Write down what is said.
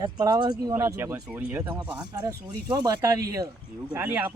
પડાવે કે ઓના પૈસા પણ ચોરી હે તમારા પાસે? અરે સોરી ચો બતાવી હે. એવું? ખાલી.